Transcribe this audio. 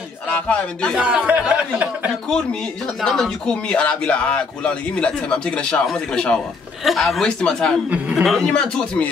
And I can't even do it. Lani, you called me. Sometimes you call me and I'll be like, alright, cool, Lani, give me like 10 minutes. I'm taking a shower. I'm not taking a shower. I'm wasting my time. When you man talk to me,